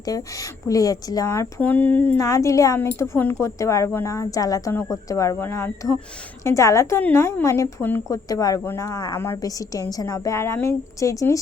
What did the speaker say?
ভুলে যাচ্ছিলাম। আর ফোন না দিলে আমি তো ফোন করতে পারবো না, জ্বালাতনও করতে পারবো না। তো জ্বালাতন নয়, মানে ফোন করতে পারবো না, আমার বেশি টেনশন হবে। আর আমি যে জিনিস।